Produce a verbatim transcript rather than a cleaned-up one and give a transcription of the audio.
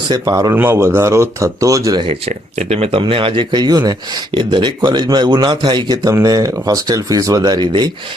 પારુલમાં વધારો થતો જ રહે છે. એટલે મેં તમને આજે કહ્યું ને, એ દરેક કોલેજમાં એવું ના થાય કે તમને હોસ્ટેલ ફીસ વધારી દે.